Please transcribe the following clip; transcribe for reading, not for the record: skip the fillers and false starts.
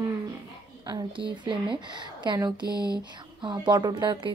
আর কি ফ্লেমে, কেন কি পটলটাকে।